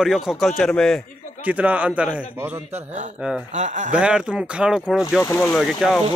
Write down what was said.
और यो कल्चर में कितना अंतर है? बहुत अंतर है। हाँ। बाहर तुम खानो खुणो देखने वाले क्या?